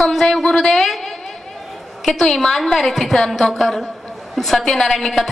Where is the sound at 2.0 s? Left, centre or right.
Centre.